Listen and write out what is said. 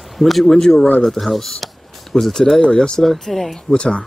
When did you arrive at the house? Was it today or yesterday? Today. What time?